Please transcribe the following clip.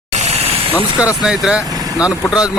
ನಮಸ್ಕಾರ ಸ್ನೇಹಿತರೆ, ನಾನು ಪುಟ್ಟರಾಜ್.